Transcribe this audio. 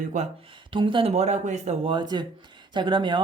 결과. 동사는 뭐라고 했어? was. 자, 그러면.